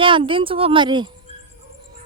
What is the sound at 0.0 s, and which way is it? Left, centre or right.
A woman's voice, centre.